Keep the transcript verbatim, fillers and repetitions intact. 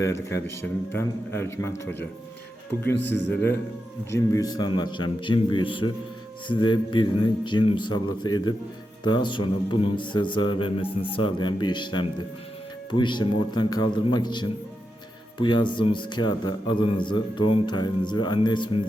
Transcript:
Değerli kardeşlerim, ben Ercüment Hoca. Bugün sizlere cin büyüsünü anlatacağım. Cin büyüsü size birini cin musallatı edip daha sonra bunun size zarar vermesini sağlayan bir işlemdir. Bu işlemi ortadan kaldırmak için bu yazdığımız kağıda adınızı, doğum tarihinizi ve anne isminizi